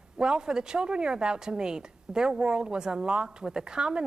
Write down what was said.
Well, for the children you're about to meet, their world was unlocked with the common